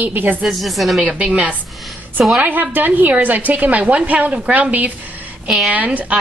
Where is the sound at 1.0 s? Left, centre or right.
Right.